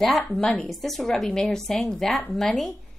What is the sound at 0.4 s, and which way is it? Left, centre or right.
Speech, left.